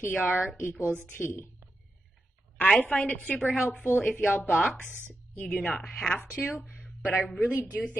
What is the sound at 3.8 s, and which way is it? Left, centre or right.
Speech, left.